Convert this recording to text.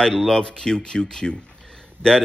I love QQQ. That